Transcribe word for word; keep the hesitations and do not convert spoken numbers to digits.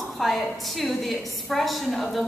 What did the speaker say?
Multiply it to the expression of the